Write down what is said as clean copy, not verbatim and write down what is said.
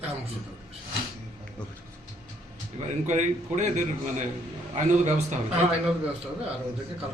হ্যাঁ, মুর্শিদাবাদ। এবার এনকোয়ারি করে এদের মানে আইনত ব্যবস্থা হবে। হ্যাঁ, আইনত ব্যবস্থা হবে। আর ওদেরকে কাল।